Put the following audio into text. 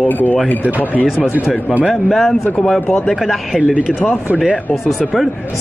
Gå og hente et papir som jeg skulle tørke meg med, men så kom jeg jo på at det kan jeg heller ikke ta, for det er også søppel.